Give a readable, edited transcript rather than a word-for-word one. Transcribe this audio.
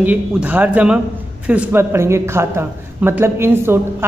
उधार जमा, फिर उसके बाद पढ़ेंगे खाता। मतलब इन शॉर्ट।